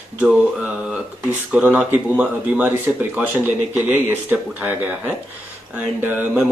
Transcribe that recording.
जो इस कोरोना की बीमारी से प्रिकॉशन लेने के लिए ये स्टेप उठाया गया है। एंड मैं।